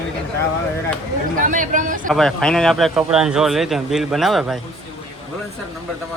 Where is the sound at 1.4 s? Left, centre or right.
Centre.